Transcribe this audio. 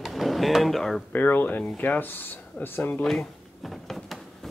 And our barrel and gas assembly.